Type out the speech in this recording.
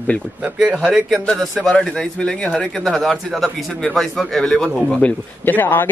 बिल्कुल। मैं आपके हर एक के अंदर 10 से 12 डिजाइन मिलेंगे, हर एक के अंदर 1000 से ज्यादा पीसेस मेरे पास इस वक्त अवेलेबल होगा। बिल्कुल। जैसे आगे।